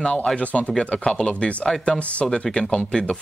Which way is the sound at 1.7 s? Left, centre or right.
Centre.